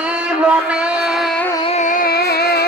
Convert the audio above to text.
জীবনে।